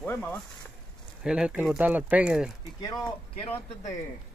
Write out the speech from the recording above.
Poema, ¿va? Él es el que nos da el pegue. Y quiero antes de